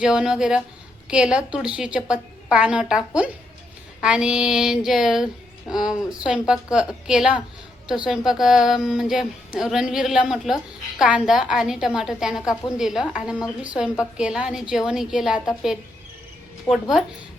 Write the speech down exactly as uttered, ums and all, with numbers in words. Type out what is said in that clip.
जेवण वगैरे केलं तुळशीचे पत पानं टाकून आणि जे अं, स्वयंपाक क- केला तो स्वयंपाक अं, म्हणजे रणवीरला म्हटलं कांदा आणि टमाटर त्यानं कापून दिलं आणि मग मी स्वयंपाक केला आणि जेवणही केलं. आता पेट पोटभर.